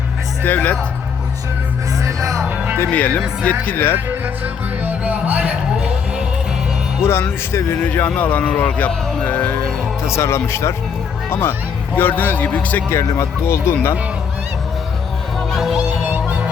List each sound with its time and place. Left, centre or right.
0.4 s speech: left
2.9 s speech: left
4.8 s music: right
7.1 s speech: left
7.9 s speech: left
10.2 s speech: left
12.9 s speech: left
15.5 s speech: centre